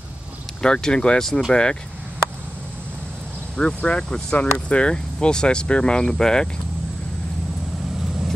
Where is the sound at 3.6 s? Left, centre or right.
Centre.